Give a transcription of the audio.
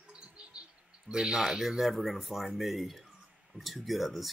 They're never gonna find me. I'm too good at this.